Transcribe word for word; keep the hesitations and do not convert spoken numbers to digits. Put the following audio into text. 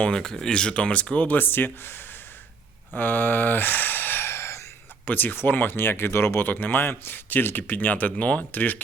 Із Житомирської області. Е, По цих формах ніяких доработок немає, тільки підняти дно, трішки.